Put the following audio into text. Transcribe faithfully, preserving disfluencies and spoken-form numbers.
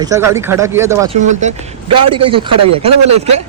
ऐसा गाड़ी खड़ा किया तो वॉचमैन बोलता है, गाड़ी कैसे खड़ा किया? कैसे बोला इसके?